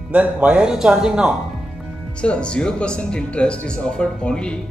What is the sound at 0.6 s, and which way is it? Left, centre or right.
Speech, centre.